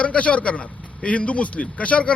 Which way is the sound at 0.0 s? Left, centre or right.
Left.